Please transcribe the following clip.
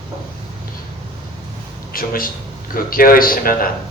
깨어 있으면 안.